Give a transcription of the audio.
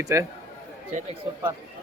Chetak super.